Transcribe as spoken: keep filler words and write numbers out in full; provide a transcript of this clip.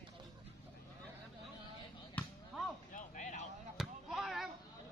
Không.